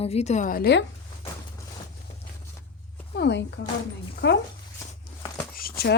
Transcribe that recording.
В ідеалі. Маленька, гарненька. Ще.